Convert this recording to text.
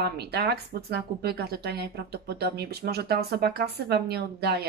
Tak? Spod znaku byka tutaj najprawdopodobniej. Być może ta osoba kasy Wam nie oddaje.